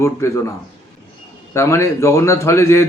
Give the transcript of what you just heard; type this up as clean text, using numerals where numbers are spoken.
Vote পেত না। তার মানে জগন্নাথ হলে যেহেতু।